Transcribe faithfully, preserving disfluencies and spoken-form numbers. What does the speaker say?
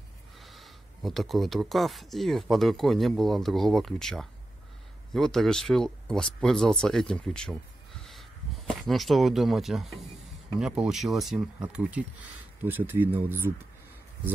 Вот такой вот рукав, и под рукой не было другого ключа. И вот я решил воспользоваться этим ключом. Ну что вы думаете? У меня получилось им открутить. То есть вот видно вот зуб.